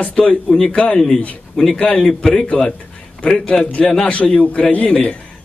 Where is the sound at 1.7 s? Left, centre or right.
Left.